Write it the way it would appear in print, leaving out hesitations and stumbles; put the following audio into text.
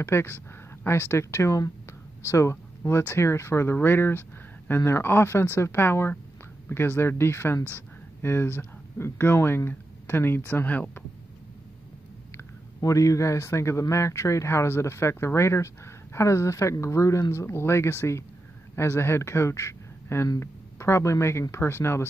Picks, I stick to them. So let's hear it for the Raiders and their offensive power, because their defense is going to need some help. What do you guys think of the Mack trade? How does it affect the Raiders? How does it affect Gruden's legacy as a head coach and probably making personnel decisions?